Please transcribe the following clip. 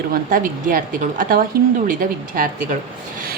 ಇರುವಂಥ ವಿದ್ಯಾರ್ಥಿಗಳು ಅಥವಾ ಹಿಂದುಳಿದ ವಿದ್ಯಾರ್ಥಿಗಳು.